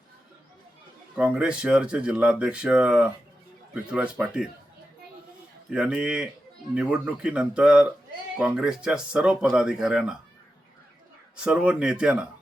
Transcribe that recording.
काँग्रेस शहरचे जिल्हाध्यक्ष पृथ्वीराज पाटील यांनी निवडणुकीनंतर काँग्रेसच्या सर्व पदाधिकाऱ्यांना, सर्व नेत्यांना.